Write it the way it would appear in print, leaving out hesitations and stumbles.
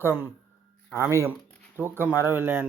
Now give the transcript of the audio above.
அமையும். தூக்கம் வரவில்லை.